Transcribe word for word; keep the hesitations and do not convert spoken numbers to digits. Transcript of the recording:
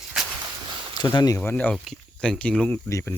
ส่วนทางนี้ก็บ่ทันได้เอาแต่งกิ่งลงดีปาน